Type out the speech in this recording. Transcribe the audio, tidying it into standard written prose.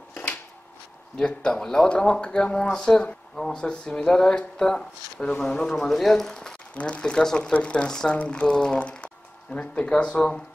Ya estamos. La otra mosca que vamos a hacer similar a esta, pero con el otro material. En este caso estoy pensando, en este caso.